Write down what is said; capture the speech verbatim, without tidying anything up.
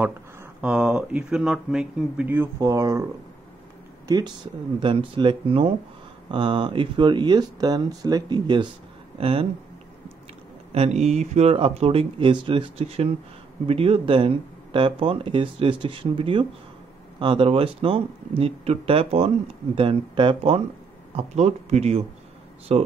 Uh, if you're not making video for kids, then select no. Uh, if you are yes, then select yes. And and if you are uploading age restriction video, then tap on age restriction video. Otherwise no need to tap on, then tap on upload video. So.